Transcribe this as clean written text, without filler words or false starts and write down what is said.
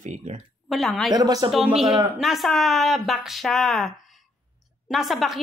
Hilfiger. Wala nga. Pero basta po Tommy nasa back siya. Nasa back.